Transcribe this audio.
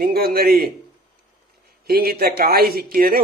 ನಿಂಗೊಂದರಿ ಹಿಂಗಿತ್ತ ಕಾಯಿ ಸಿಕ್ಕಿದರೆ.